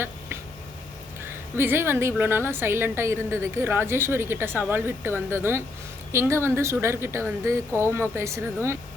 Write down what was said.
விஜய் வந்து இவ்வளோ நாளாக சைலண்ட்டாக இருந்ததுக்கு ராஜேஸ்வரி கிட்ட சவால் விட்டு வந்ததும், இங்கே வந்து சுடர்கிட்ட வந்து கோவமாக பேசுகிறதும்.